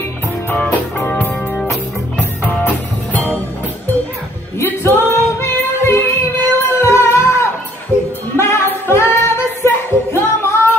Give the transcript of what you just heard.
You told me to leave you alone. My father said, come on.